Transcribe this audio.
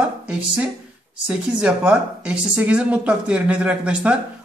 Eksi 8 yapar. Eksi 8'in mutlak değeri nedir arkadaşlar?